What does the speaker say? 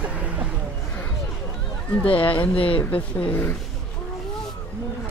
There in the food.